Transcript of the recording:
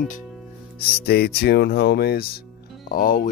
Stay tuned, homies. Always.